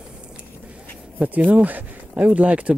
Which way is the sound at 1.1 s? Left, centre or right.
Right.